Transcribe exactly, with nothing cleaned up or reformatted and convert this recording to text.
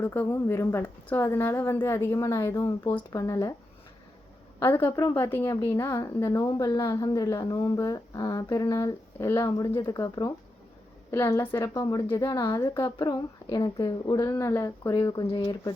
கொடுக்கவும் விரும்பலை. ஸோ அதனால் வந்து அதிகமாக நான் எதுவும் போஸ்ட் பண்ணலை. அதுக்கப்புறம் பார்த்தீங்க அப்படின்னா இந்த நோம்பெல்லாம் அல்ஹம்துலில்லாஹ் நோன்பு, பெருநாள் எல்லாம் முடிஞ்சதுக்கப்புறம் எல்லாம் நல்லா சிறப்பாக முடிஞ்சது. ஆனால் அதுக்கப்புறம் எனக்கு உடல்நல குறைவு கொஞ்சம் ஏற்பட்டு.